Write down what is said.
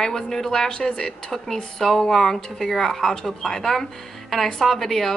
I was new to lashes, it took me so long to figure out how to apply them, and I saw a video.